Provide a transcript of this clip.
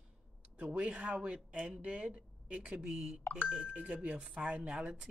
The way how it ended, it could be a finality.